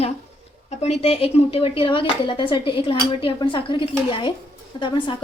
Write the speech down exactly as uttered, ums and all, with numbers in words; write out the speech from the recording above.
आपण इथे एक मोठी वाटी रवा घेतलेला, त्यासाठी एक लहान वाटी आपण साखर घेतलेली आहे. आता आपण साखर.